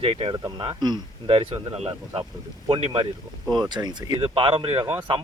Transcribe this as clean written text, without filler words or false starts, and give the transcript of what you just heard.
Item எடுத்தோம்னா இந்த அரிசி வந்து நல்லா இருக்கும் சாப்பிட்றது, பொன்னி மாதிரி இருக்கும். ஓ, சரிங்க சார். இது பாரம்பரிய ரகம்.